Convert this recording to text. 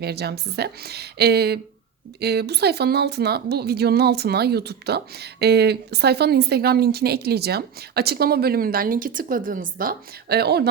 Vereceğim size. Bu sayfanın altına, bu videonun altına YouTube'da sayfanın Instagram linkini ekleyeceğim. Açıklama bölümünden linki tıkladığınızda oradan